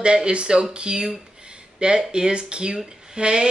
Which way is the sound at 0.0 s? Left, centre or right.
Right.